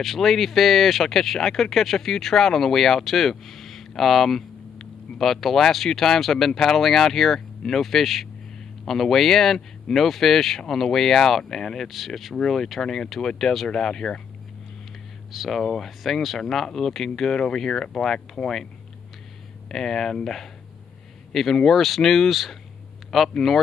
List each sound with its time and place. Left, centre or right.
0.0 s speech: centre
11.9 s speech: centre
15.3 s speech: centre
16.0 s speech: centre
19.7 s speech: centre